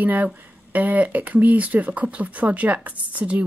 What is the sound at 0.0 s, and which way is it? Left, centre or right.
Speech, right.